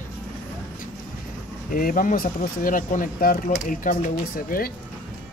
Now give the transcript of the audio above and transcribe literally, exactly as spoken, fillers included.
Eh, vamos a proceder a conectarlo el cable U S B.